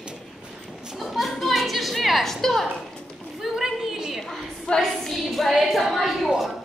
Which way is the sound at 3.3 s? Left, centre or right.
Centre.